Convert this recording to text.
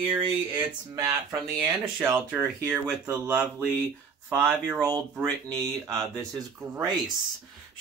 Erie, it's Matt from the Anishelter here with the lovely 5-year-old Brittany. This is Grace.